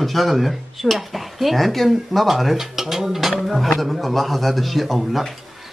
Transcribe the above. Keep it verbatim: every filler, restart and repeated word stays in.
شغله. شو رح تحكي؟ يعني يمكن ما بعرف حدا منكم لاحظ هذا الشيء أو لا.